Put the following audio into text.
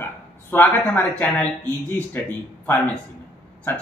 स्वागत है हमारे channel easy study pharmacy में।